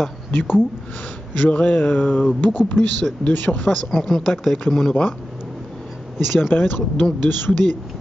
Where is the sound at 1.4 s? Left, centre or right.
Left.